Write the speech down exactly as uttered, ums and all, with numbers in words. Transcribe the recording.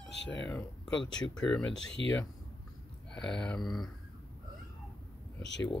So got the two pyramids here. Um, let's see what